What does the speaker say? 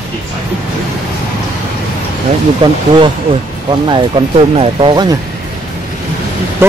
Đấy, những con cua, ôi, con này, con tôm này to quá nhỉ. Tôm.